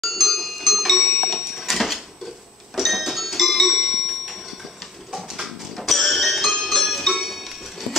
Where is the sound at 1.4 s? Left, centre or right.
Centre.